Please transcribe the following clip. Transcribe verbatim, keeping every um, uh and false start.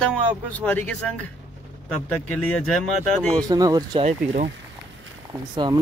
हूँ आपको सवारी के संग, तब तक के लिए जय माता दी। मौसम है और चाय पी रहा हूँ सामने।